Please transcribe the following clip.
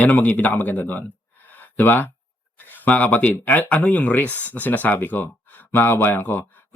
Yan ang magiging pinakamaganda doon. 'Di ba? Mga kapatid, ano yung risk na sinasabi ko, mga kabayan ko?